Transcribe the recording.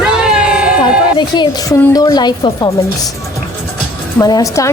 তারপরে দেখি সুন্দর লাইভ পারফরমেন্স, মানে।